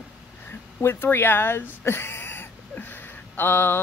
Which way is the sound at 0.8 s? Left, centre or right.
Left.